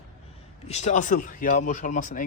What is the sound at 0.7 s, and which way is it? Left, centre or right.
Speech, left.